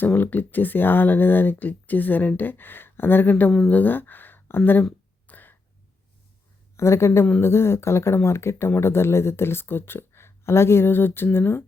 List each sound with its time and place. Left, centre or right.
0.0 s speech: left
5.2 s a sound: left
6.7 s speech: left